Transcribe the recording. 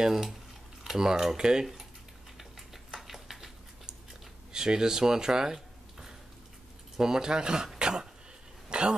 Tomorrow, okay? You sure you just want to try? One more time? Come on, come on, come